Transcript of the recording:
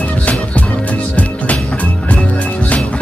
Yourself and help yourself. Relax yourself.